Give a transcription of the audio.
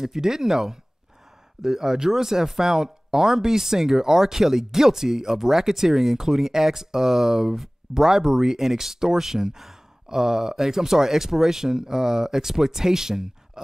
If you didn't know, the jurors have found R&B singer R. Kelly guilty of racketeering, including acts of bribery and extortion. Exploitation.